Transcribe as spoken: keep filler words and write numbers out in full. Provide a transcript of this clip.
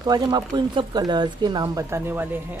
तो आज हम आपको इन सब कलर्स के नाम बताने वाले हैं।